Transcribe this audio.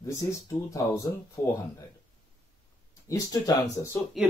This is 2400. ಇಷ್ಟು chances.